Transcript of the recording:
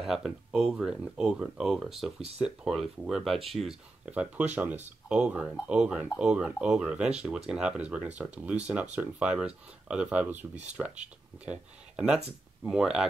Happen over and over and over. So if we sit poorly, if we wear bad shoes, if I push on this over and over and over and over, eventually what's going to happen is we're going to start to loosen up certain fibers, other fibers will be stretched, okay? And that's more